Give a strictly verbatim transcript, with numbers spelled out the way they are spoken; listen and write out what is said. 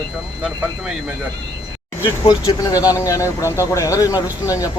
వచ్చాను. దాని ఫలితమే ఈ majority. Exit polls చెప్పిన విధానంగానే ఇప్పుడు అంతా కూడా ఎదురు నడుస్తుందని చెప్ప.